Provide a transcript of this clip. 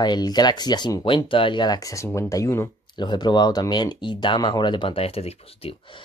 El Galaxy A50, el Galaxy A51, los he probado también y da más horas de pantalla este dispositivo.